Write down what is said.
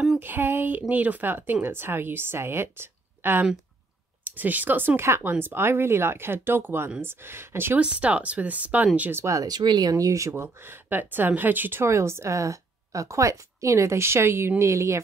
MK Needlefelt, I think that's how you say it. So she's got some cat ones, but I really like her dog ones. And she always starts with a sponge as well. It's really unusual. But her tutorials are quite, you know, they show you nearly